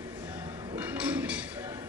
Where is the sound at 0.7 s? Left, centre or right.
Centre.